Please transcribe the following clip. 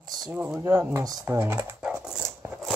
Let's see what we got in this thing.